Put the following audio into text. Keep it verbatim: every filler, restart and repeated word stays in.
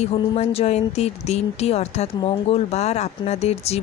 হনুমান জয়ন্তীর দিনটি অর্থাৎ মঙ্গলবার আপনাদের জীবন।